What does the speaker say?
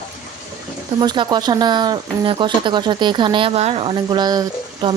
তো মশলা কষাতে কষাতে এখানে আবার অনেকগুলো।